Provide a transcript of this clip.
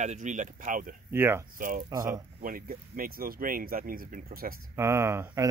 Added really like a powder. Yeah. So when it makes those grains, that means it's been processed. Ah, and.